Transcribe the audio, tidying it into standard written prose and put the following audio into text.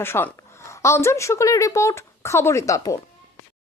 প্রশাসন। অঞ্জন শুক্লের রিপোর্ট, খবরের দর্পণ।